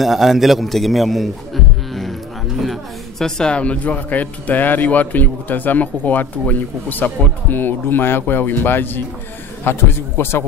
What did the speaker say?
Anaendelea kumtegemea Mungu. Amina. Sasa unajua kaka yetu, tayari watu wenye kukutazama, kuko watu wenye kukusupport mu huduma yako ya uimbaji, hatuwezi kukosa.